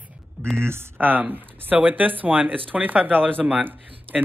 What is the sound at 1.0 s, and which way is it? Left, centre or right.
Speech, right.